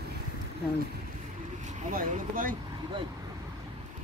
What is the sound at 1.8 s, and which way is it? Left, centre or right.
Speech, right.